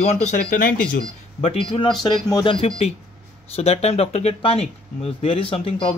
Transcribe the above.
Want to select a 90 joule, but it will not select more than 50. So that time doctor get panic, there is something problem.